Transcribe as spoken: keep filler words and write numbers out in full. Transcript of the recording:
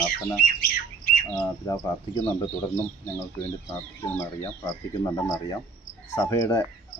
പ്രാർത്ഥന ആ, പിതാവ് പ്രാർത്ഥിക്കുന്നുണ്ട്. തുടർന്നും ഞങ്ങൾക്ക് വേണ്ടി പ്രാർത്ഥിക്കുമെന്നറിയാം, പ്രാർത്ഥിക്കുന്നുണ്ടെന്നറിയാം. സഭയുടെ.